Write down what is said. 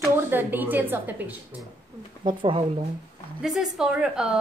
Store the details of the patient. But for how long? This is for